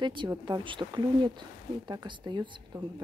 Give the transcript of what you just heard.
Эти вот там что клюнет и так остается потом.